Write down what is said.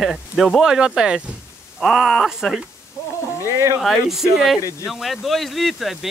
Deu boa, JS? Nossa, aí. Meu Deus do céu, não acredito. Não é 2 litros, é bem.